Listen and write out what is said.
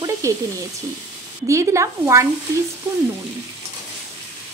করে কেটে নিয়েছি। দিয়ে দিলাম 1 টিস্পুন নুন।